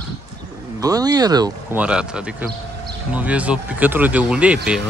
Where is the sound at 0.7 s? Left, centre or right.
Centre.